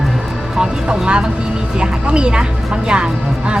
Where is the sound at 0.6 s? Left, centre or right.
Right.